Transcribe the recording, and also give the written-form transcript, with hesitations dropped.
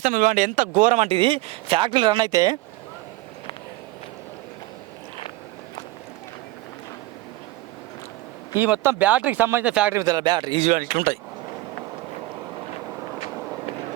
చూడండి ఎంత ఘోరం అంటే ఇది. ఫ్యాక్టరీలు రన్ అయితే ఈ మొత్తం బ్యాటరీకి సంబంధించిన ఫ్యాక్టరీ మిత్రులారా, బ్యాటరీ ఇది చూడండి ఇట్లుంటాయి.